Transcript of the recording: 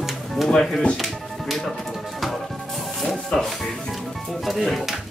妨害ヘルシー増えたところで、モンスターが増えるけど。効果で。